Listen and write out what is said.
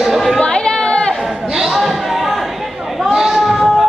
Quậy đi.